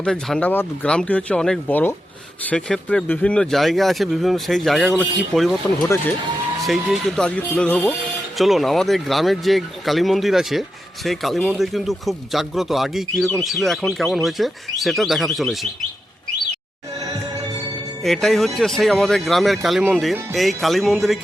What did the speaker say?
আমাদের ঝান্ডাবাদ গ্রামটি হচ্ছে অনেক বড়, সেক্ষেত্রে বিভিন্ন জায়গা আছে, বিভিন্ন সেই জায়গাগুলো কী পরিবর্তন ঘটেছে সেই দিয়েই কিন্তু আজকে তুলে ধরবো। চলুন, আমাদের গ্রামের যে কালী মন্দির আছে সেই কালী মন্দির কিন্তু খুব জাগ্রত, আগেই কীরকম ছিল এখন কেমন হয়েছে সেটা দেখাতে চলেছি। এটাই হচ্ছে সেই আমাদের গ্রামের কালী মন্দির। এই কালী মন্দিরে।